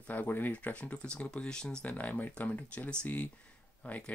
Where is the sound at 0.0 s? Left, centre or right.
Left.